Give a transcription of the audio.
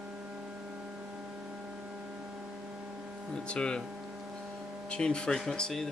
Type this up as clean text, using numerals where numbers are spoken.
It's a tune frequency. The